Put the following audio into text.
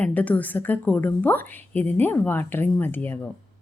2 ദിവസമൊക്കെ കൂടുമ്പോൾ ഇതിന് വാട്ടറിങ് മതിയാകും.